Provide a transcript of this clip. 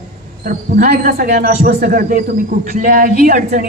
तर पुन्हा एकदा सगळ्यांना आश्वस्त करते, तुम्ही कुठल्याही अडचणी.